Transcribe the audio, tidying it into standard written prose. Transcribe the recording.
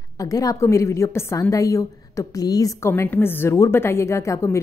अगर आपको मेरी वीडियो पसंद आई हो तो प्लीज़ कमेंट में ज़रूर बताइएगा कि आपको मेरी।